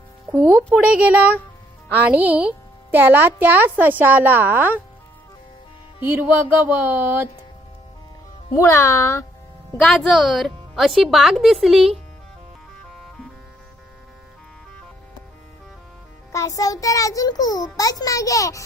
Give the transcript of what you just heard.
खूप पुढे गेला आणि त्याला त्या सशाला हिरवं गवत, मुळा, गाजर अशी बाग दिसली. कासव तर अजून खूपच मागे आहे.